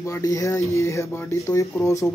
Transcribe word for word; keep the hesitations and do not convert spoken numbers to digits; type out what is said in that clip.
Body है, ये है बॉडी। तो ये क्रॉस।